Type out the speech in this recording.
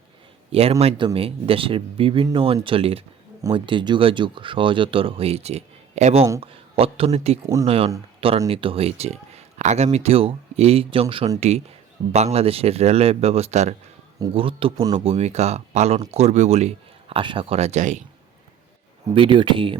এর মাধ্যমে দেশের বিভিন্ন অঞ্চলের মধ্যে যোগাযোগ সহজতর হয়েছে এবং অর্থনৈতিক উন্নয়ন ত্বরান্বিত হয়েছে। আগামীতেও এই জংশনটি বাংলাদেশের রেলওয়ে ব্যবস্থার গুরুত্বপূর্ণ ভূমিকা পালন করবে বলে আশা করা যায়। ভিডিওটি।